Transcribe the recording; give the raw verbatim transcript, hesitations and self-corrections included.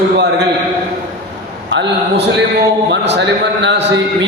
சொல்வார்கள், அல் முஸ்லிமு மன் சலிமன் நாசி.